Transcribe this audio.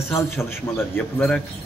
Yasal çalışmalar yapılarak.